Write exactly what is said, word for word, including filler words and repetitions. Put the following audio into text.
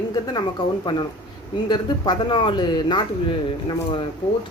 இங்கேருந்து நம்ம கவுண்ட் பண்ணணும். இங்கேருந்து பதினாலு நாட்டு நம்ம போட்டு.